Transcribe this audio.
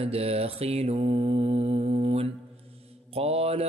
داخلون. قال.